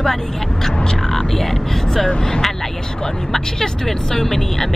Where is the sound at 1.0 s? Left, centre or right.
Centre.